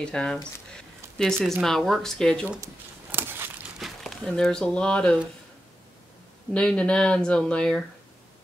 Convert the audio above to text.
Times. This is my work schedule, and there's a lot of noon to nines on there.